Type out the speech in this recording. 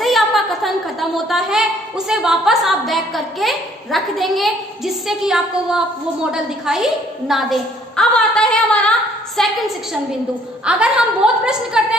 ही आपका कथन खत्म होता है उसे वापस आप बैक करके रख देंगे, जिससे कि आपको वो मॉडल दिखाई ना दे। अब आता है हमारा सेकंड शिक्षण बिंदु। अगर हम बहुत प्रश्न करते हैं।